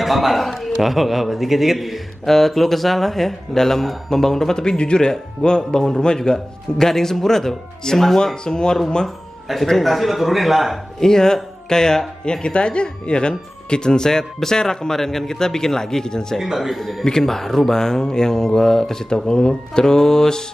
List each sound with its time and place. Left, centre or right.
0.0 s a man's voice: centre
2.2 s speech: centre
8.5 s speech: left
9.8 s a man's voice: centre
11.0 s speech: centre
16.5 s a man's voice: centre
17.2 s speech: centre
19.1 s speech: left